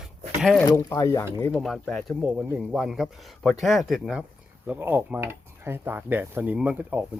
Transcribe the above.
แช่ลงไปอย่างนี้ประมาณ 8 ชั่วโมงวัน1วันครับ พอแช่เสร็จนะครับแล้วก็ออกมาให้ตากแดดสนิมมันก็ออกเป็น